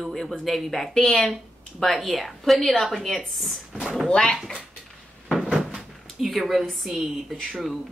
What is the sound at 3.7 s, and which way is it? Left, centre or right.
Speech, centre.